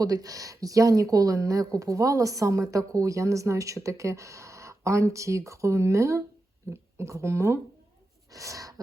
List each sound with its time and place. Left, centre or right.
0.0 s speech: right